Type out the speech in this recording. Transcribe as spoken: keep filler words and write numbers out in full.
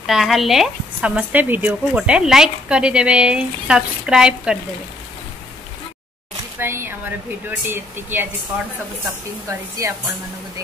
ତାହେଲେ ସମସ୍ତେ ଭିଡ଼ିଓକୁ ଗୋଟେ ଲାଇକ୍ କରିଦେବେ, ସବସ୍କ୍ରାଇବ୍ କରିଦେବେ। ଆଜି ପାଇଁ ଆମର ଭିଡ଼ିଓଟି ଏତିକି। ଆଜି କ'ଣ ସବୁ ସପିଂ କରିଛି ଆପଣମାନଙ୍କୁ।